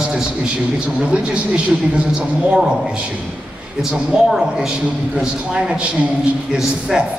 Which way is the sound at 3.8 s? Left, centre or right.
Centre.